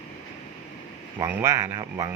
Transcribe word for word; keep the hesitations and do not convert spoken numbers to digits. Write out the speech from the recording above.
หวังว่านะครับหวัง